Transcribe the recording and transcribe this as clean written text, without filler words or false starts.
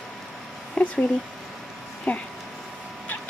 Here, sweetie. Here.